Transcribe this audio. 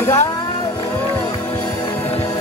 ครับ